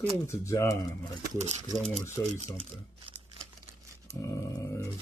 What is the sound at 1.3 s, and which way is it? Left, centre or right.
Speech, right.